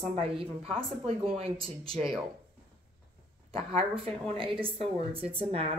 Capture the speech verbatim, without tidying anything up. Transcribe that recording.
Somebody even possibly going to jail. The Hierophant on Eight of Swords, it's a matter.